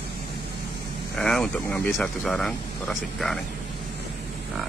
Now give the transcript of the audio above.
Untuk mengambil satu sarang Thoracica ni.